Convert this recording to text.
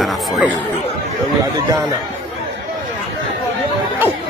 For you. Awurade Ghana.